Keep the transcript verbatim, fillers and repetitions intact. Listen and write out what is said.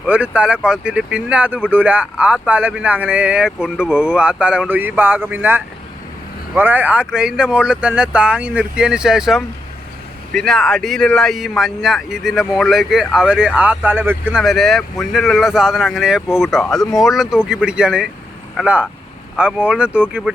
ഒരു തല കൊളത്തിട്ട് പിന്നെ അത് വിടൂല. ആ തല പിന്നെ അങ്ങനെ കൊണ്ടുപോകും. ആ തല കൊണ്ട് ഈ ഭാഗം പിന്നെ കുറേ ആ ക്രെയിനിന്റെ മുകളിൽ തന്നെ താങ്ങി നിർത്തിയതിന് ശേഷം പിന്നെ അടിയിലുള്ള ഈ മഞ്ഞ ഇതിന്റെ മുകളിലേക്ക് അവർ ആ തല വെക്കുന്നവരെ മുന്നിലുള്ള സാധനം അങ്ങനെ പോകും കേട്ടോ. അത് മുകളിലും തൂക്കി പിടിക്കുകയാണ് കണ്ടാ. ആ മുകളിൽ നിന്ന് തൂക്കി പിടിച്ച്.